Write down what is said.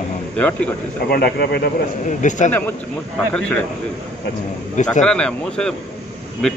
ଦେହ ଠିକ୍ ଅଛି ସାର୍। ଆପଣ ଡାକରା ପାଇଲା ପରେ ଆସିଲେ? ନାଇଁ, ମୁଁ ପାଖରେ ଛିଡ଼ା ହେଇଥିଲି। ଡାକରା ନାହିଁ, ମୁଁ ସେ।